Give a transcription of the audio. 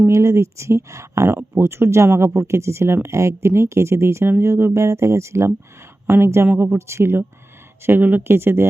মেলে দিচ্ছি। আর প্রচুর জামা কাপড় কেচেছিলাম, একদিনেই কেচে দিয়েছিলাম, যেহেতু বেড়াতে গেছিলাম, অনেক জামা কাপড় ছিল, সেগুলো কেচে দেওয়া।